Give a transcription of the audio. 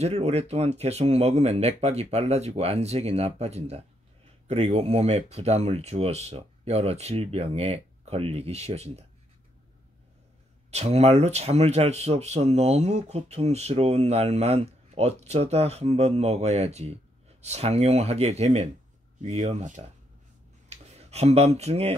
를 오랫동안 계속 먹으면 맥박이 빨라지고 안색이 나빠진다. 그리고 몸에 부담을 주어서 여러 질병에 걸리기 쉬워진다. 정말로 잠을 잘 수 없어 너무 고통스러운 날만 어쩌다 한번 먹어야지 상용하게 되면 위험하다. 한밤중에.